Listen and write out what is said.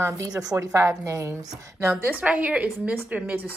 These are 45 names. Now this right here is Mr. and Mrs.